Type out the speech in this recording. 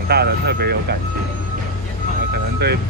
大的特别有感情，可能对。